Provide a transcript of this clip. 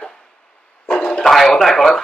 但係我都係覺得。